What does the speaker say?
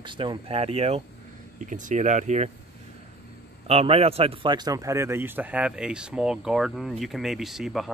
Flagstone patio. You can see it out here. Right outside the flagstone patio, they used to have a small garden. You can maybe see behind.